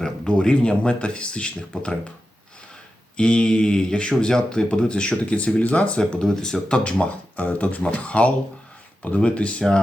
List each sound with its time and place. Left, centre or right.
0.0 s speech: centre
3.2 s speech: centre
6.0 s speech: centre
6.7 s speech: left